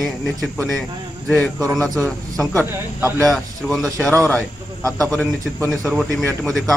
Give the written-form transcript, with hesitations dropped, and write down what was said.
निश्चितपणे जे कोरोनाचं संकट आपल्या श्रीगोंदा शहरावर आहे, आतापर्यंत निश्चितपणे सर्व टीम यामध्ये काम.